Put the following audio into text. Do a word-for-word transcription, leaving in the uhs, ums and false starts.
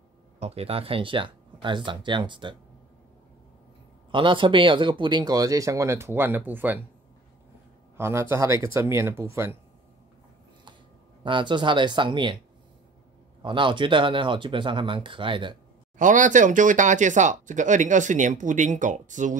好，给大家看一下，大概是长这样子的。好，那侧边有这个布丁狗的这些相关的图案的部分。好，那这它的一个正面的部分。那这是它的上面。好，那我觉得呢，基本上还蛮可爱的。好，那这我们就为大家介绍这个二零二四年布丁狗植物。